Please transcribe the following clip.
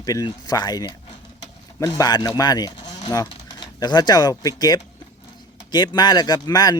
เป็นฝ้ายเนี่ย มันบานออกมาเนี่ยเนาะ แล้วเขาเจ้าก็ไปเก็บ เก็บมาแล้วก็มา